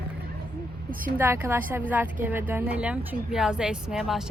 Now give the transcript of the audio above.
Şimdi arkadaşlar, biz artık eve dönelim. Çünkü biraz da esmeye başladı.